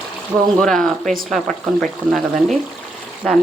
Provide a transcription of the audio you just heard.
గోంగూర పేస్ట్లో పట్టుకొని పెట్టుకున్నా కదండి, దాన్ని.